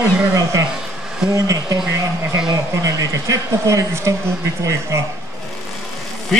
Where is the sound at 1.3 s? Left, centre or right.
Right.